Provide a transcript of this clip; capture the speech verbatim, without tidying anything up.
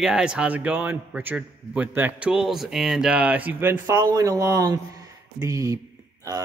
Guys, how's it going? Richard with Beck Tools, and uh, if you've been following along the uh,